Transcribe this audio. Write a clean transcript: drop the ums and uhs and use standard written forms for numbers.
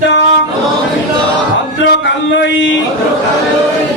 ভদ্রকাল্যই।